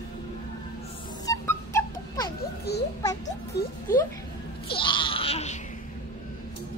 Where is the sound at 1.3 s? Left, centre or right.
Centre.